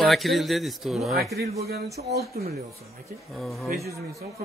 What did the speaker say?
Akril dedingiz, to'g'ri. Bu akril bo'lgani uchun 6 million so'm, aka. 500 ming so'm.